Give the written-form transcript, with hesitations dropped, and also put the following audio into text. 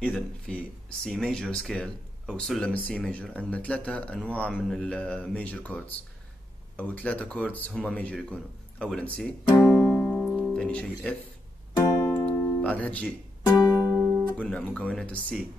إذا في C major scale أو سلم ال C major عندنا ثلاثة أنواع من ال major chords، أو ثلاثة chords هم major يكونوا. أولا C، ثاني شيء F، بعدها G. قلنا مكونات ال C.